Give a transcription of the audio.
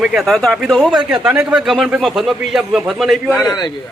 તમે કહેતા હોય તો આપી દો હો ભાઈ, કહેતા નહીં કે ભાઈ ગમન ભાઈ મફતમાં પી જાય, મફતમાં નહીં પીવાની. ના, ના, ના.